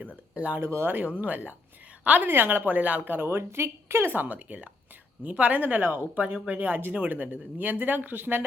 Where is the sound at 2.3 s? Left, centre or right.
Right.